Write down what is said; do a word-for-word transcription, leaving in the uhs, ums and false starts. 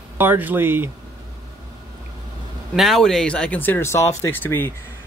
Largely, nowadays, I consider soft sticks to be